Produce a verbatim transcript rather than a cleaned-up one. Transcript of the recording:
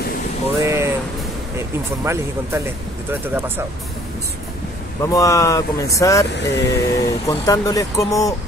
Poder eh, informarles y contarles de todo esto que ha pasado. Vamos a comenzar eh, contándoles cómo